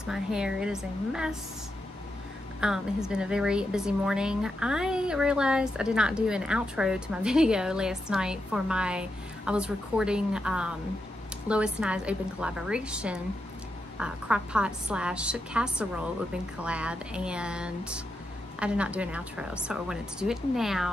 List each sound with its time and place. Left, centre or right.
0.0 s a woman's voice: centre
2.6 s a woman's voice: centre